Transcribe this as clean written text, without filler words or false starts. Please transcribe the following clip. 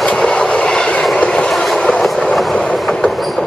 (no speech)